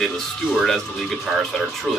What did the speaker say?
Did with Stewart as the lead guitarist that are truly